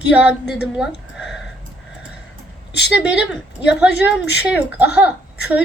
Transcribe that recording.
Ya dedim lan. İşte benim yapacağım bir şey yok. Aha köy.